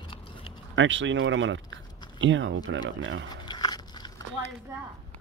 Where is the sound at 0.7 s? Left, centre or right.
Right.